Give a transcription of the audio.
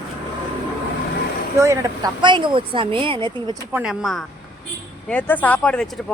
ஐயோ, என்னோட டப்பா எங்கே போச்சு சாமி? நேற்று இங்கே வச்சுட்டு போனேன் அம்மா. நேற்று தான் சாப்பாடு வச்சுட்டு போனேன்.